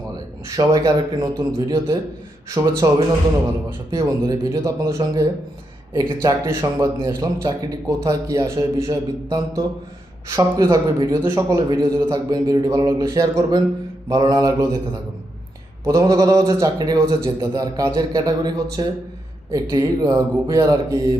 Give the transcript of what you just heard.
আলাইকুম। সবাইকে আরেকটি নতুন ভিডিওতে শুভেচ্ছা, অভিনন্দন ও ভালোবাসা। প্রিয় বন্ধুরা, এই ভিডিওতে আপনাদের সঙ্গে একটি চাকরির সংবাদ নিয়ে আসলাম। চাকরিটি কোথায়, কী আসে বিষয়ে বৃত্তান্ত সব কিছু থাকবে ভিডিওতে। সকলে ভিডিও জুড়ে থাকবেন। ভিডিওটি ভালো লাগলে শেয়ার করবেন, ভালো না লাগলেও দেখতে থাকুন। প্রথমত কথা হচ্ছে, চাকরিটি হচ্ছে জেদ্দাতে, আর কাজের ক্যাটাগরি হচ্ছে একটি গুপিয়ার আর কি।